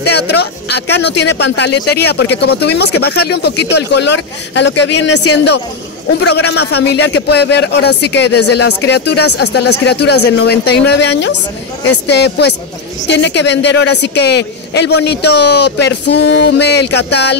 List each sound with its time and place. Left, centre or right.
0.0 s a man's voice: left